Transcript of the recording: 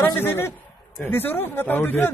Orang di sini disuruh nggak tahu tujuan.